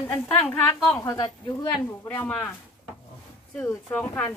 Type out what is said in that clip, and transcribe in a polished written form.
อันตั้งค่ากล้องข่อยก็อยู่เพื่อนผมบ่ได้เอามา ซื้อ2,000